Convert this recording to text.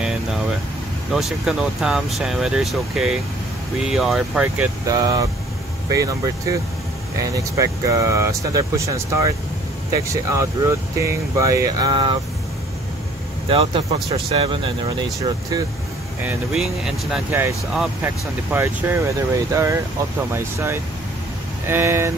And no SIMCA, NOTAMs, and weather is okay. We are parked at bay number 2 and expect standard push and start. Taxi out routing by Delta Foxtrot 7 and runway 02. And wing engine anti-ice up, packs on departure, weather radar, auto my side. And